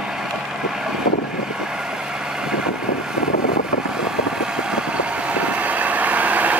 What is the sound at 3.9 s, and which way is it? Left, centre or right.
Vehicle, centre.